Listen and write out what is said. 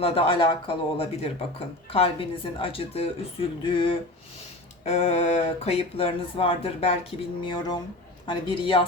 Da alakalı olabilir bakın. Kalbinizin acıdığı, üzüldüğü, kayıplarınız vardır belki, bilmiyorum. Hani bir yas.